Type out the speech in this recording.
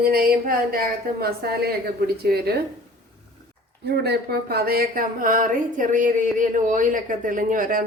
ഇങ്ങനെ ചെയ്യുമ്പോൾ അതിന്റെ അകത്ത് മസാലയൊക്കെ പിടിച്ചു വരും. ഇവിടെ ഇപ്പോൾ പതയൊക്കെ മാറി ചെറിയ രീതിയിൽ ഓയിലൊക്കെ തെളിഞ്ഞ് വരാൻ.